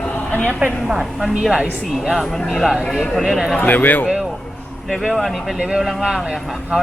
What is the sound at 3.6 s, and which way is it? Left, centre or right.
Speech, left.